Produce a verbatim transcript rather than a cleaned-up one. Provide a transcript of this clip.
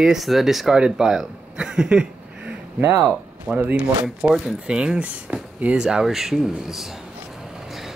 Is the discarded pile. Now, one of the more important things is our shoes.